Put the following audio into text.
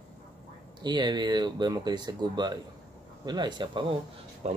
Y ahí vemos que dice goodbye, ¿verdad? Y se apagó. Vamos.